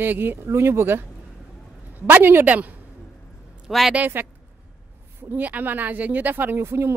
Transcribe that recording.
Léegi lu ñu bëgg, bañu ñu dem, waaye day fekk ñi aménager, ñi defar ñu fu ñu.